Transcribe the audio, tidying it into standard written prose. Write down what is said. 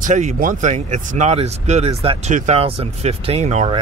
Tell you one thing, it's not as good as that 2015 RX.